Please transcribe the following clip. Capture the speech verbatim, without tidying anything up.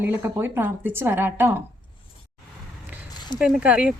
പള്ളിയിലൊക്കെ പോയി പ്രാർത്ഥിച്ച് വരാട്ടോ. അപ്പോൾ ഇന്ന് കറിയൊക്കെ.